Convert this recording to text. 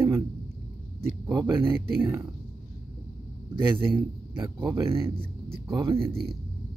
De cobra, né? Tem o desenho da cobra, né? De cobra, né? De.